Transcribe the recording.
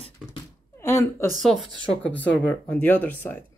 and a soft shock absorber on the other side.